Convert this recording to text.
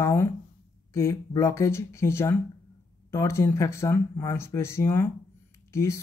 के blockage, खींचन, torch infection, मांसपेशियों की।